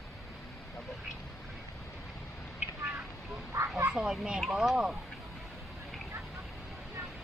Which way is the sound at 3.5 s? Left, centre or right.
Right.